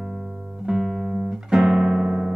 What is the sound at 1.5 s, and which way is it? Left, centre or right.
Music, centre.